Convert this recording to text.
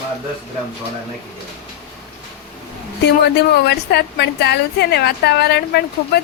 10 ગ્રામ soda નાખી દેવાનું. ધીમો ધીમો વરસાદ પણ ચાલુ છે ને વાતાવરણ પણ ખૂબ જ.